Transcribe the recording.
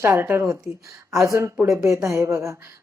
Starter होती. अजून पुढे बेत आहे बघा.